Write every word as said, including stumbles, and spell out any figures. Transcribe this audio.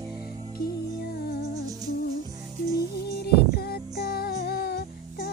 Kia aku miri kata.